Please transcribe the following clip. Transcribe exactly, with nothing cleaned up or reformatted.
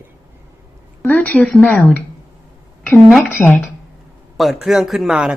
Bluetooth mode. Connected. เปิดเครื่องขึ้นมานะ